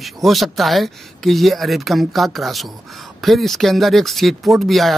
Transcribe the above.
हो सकता है कि ये अरेबिकम का क्रॉस हो। फिर इसके अंदर एक सीड पोर्ट भी आया।